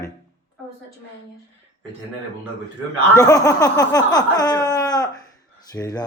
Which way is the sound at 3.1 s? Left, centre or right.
Centre.